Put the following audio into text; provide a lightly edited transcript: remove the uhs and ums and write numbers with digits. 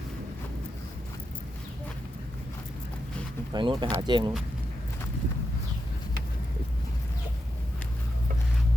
ไปนู้นไปหาเจ้งนู้น